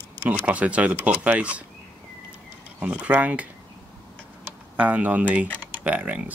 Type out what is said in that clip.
Not the crosshead, sorry, the port face, on the crank, and on the bearings.